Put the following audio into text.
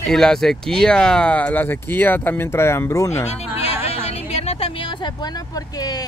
Y la sequía también trae hambruna. En el invierno también, o sea, es bueno porque